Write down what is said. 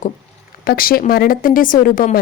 പക്ഷേ മരണത്തിന്റെ സ്വരൂപം.